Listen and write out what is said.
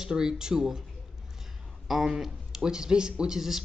Tool, which is this.